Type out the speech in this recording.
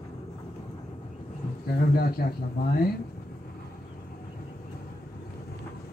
נתקרב לאט לאט למים.